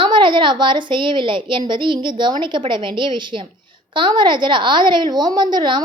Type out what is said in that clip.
காமராஜர் அவ்வாறு செய்யவில்லை என்பது இங்கு கவனிக்கப்பட வேண்டிய விஷயம். காமராஜர் ஆதரவில் ஓமந்தூர்.